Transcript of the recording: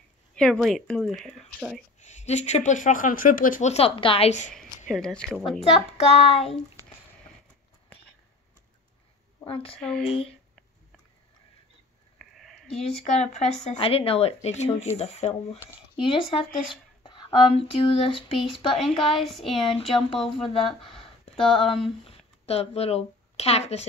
Here, wait, move your hair. Sorry. This triplets rock on triplets. What's up, guys? Here, let's go. What's up, guys? What's up? You just gotta press this. I didn't know it showed you the film. You just have to do the space button, guys, and jump over the little cactus.